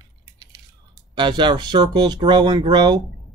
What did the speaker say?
As our circles grow and grow,